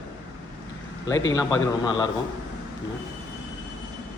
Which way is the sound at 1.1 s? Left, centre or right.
Centre.